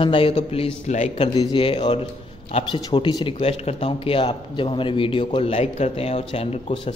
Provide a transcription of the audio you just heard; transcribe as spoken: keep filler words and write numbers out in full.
पसंद आई हो तो प्लीज़ लाइक कर दीजिए और आपसे छोटी सी रिक्वेस्ट करता हूं कि आप जब हमारे वीडियो को लाइक करते हैं और चैनल को।